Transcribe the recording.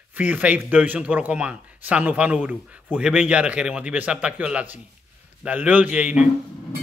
4.000, 5.000 wrokoman san no fanowdu fu hebi en gi a regering, want yu ben sabi taki yu o lasi. Dan lul jij nu.